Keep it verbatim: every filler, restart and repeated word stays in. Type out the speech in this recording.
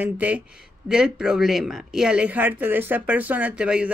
Del problema y alejarte de esa persona te va a ayudar.